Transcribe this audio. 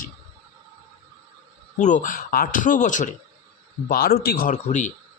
পুরো 18 বছরে 12টি ঘর ঘুরিয়ে।